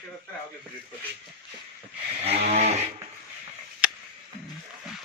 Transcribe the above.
ಆವಾಗಲೇ ಇಟ್ಕೋತೀವಿ.